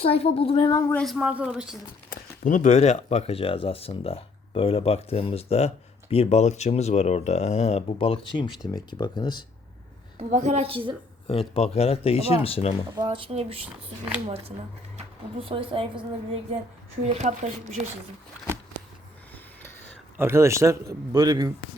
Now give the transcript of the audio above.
Sayfa buldum, hemen buraya smart araba çizdim. Bunu böyle bakacağız aslında. Böyle baktığımızda bir balıkçımız var orada. Ha, bu balıkçıymış demek ki, bakınız. Bu bakarak çizdim. Evet, bakarak da iyi çizmişsin ama. Baba, şimdi bir sürprizim var sana. Bu soru sayfasında birlikte şöyle kapkarışık bir şey çizdim. Arkadaşlar, böyle bir